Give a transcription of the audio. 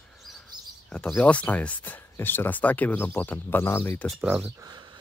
A to wiosna jest. Jeszcze raz takie będą potem. Banany i te sprawy.